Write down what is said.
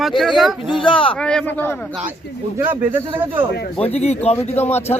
কোন জায়গায় বেঁধেছে দেখেছো? বলছি কি, কমিটি তো মাছ।